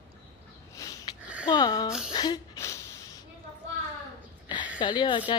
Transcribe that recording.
Wow. Xyov li cas.